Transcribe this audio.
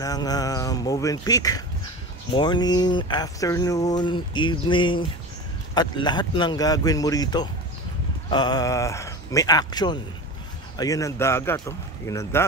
Ng Movenpick. Morning, afternoon, evening, at lahat ng gagawin mo rito, may action. Ayun ang dagat, oh. Yun ang dagat.